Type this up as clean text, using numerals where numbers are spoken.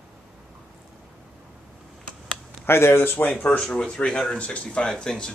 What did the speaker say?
Hi there, this is Wayne Purser with 365 Things to